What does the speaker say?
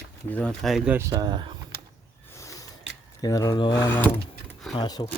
Dito na tayo guys sa kinaroroonan ng aso.